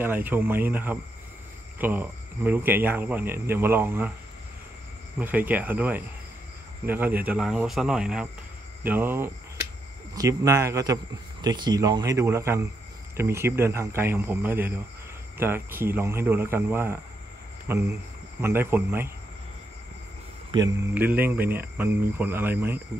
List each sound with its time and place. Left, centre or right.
0.0 s speech: centre
5.2 s speech: centre
20.5 s speech: centre